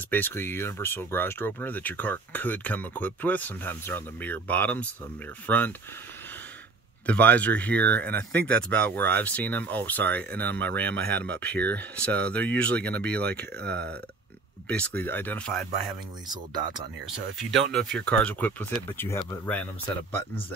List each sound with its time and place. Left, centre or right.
0.1 s speech: centre
7.1 s speech: centre
11.1 s speech: right
11.3 s speech: centre
13.7 s speech: right
14.7 s speech: centre
17.0 s speech: centre